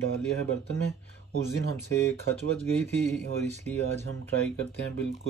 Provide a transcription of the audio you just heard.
डाल लिया है बर्तन में। उस दिन हमसे खच वच गई थी और इसलिए आज हम ट्राई करते हैं बिल्कुल।